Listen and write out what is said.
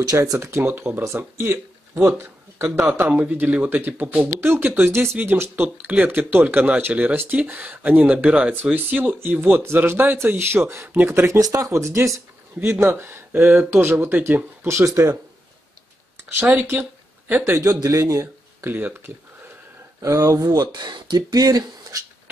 Получается таким вот образом. И вот, когда там мы видели вот эти по полбутылки, то здесь видим, что клетки только начали расти, они набирают свою силу, и вот зарождается еще в некоторых местах, вот здесь видно тоже вот эти пушистые шарики, это идет деление клетки. Вот, теперь,